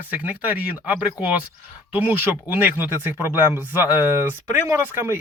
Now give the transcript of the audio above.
Нектарин, абрикос. Тому, щоб уникнути цих проблем з приморозками.